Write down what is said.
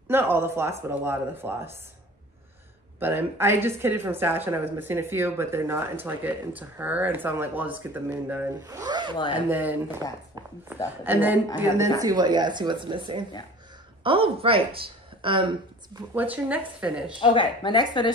Not all the floss, but a lot of the floss. But I just kitted from Stash and I was missing a few, but they're not until I get into her. And so I'm like, well, I'll just get the moon done. Well, and then the cat stuff. And then see what's missing. Yeah. All right. What's your next finish? Okay, my next finish.